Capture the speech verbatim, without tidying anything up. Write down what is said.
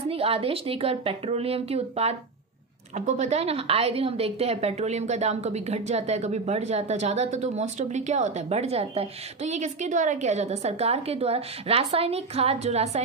आदेश देकर पेट्रोलियम के उत्पाद, आपको पता है ना, आए दिन हम देखते हैं पेट्रोलियम का दाम कभी घट जाता है, कभी बढ़ जाता है, ज़्यादातर तो मोस्ट ऑफली क्या होता है, बढ़ जाता है। तो ये किसके द्वारा किया जाता है? सरकार के द्वारा। रासायनिक खाद, जो रासायनिक।